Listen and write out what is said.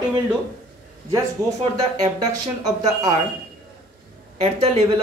We will do, just go for the abduction of the arm at the level.